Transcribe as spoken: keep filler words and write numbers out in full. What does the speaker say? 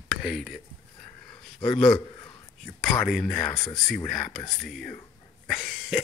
Paid it. Look, look, you potty in the house and see what happens to you.